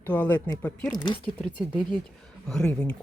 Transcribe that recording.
Туалетний папір 239 гривень.